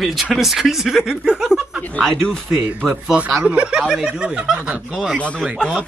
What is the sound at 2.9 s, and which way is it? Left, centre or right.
Speech, right.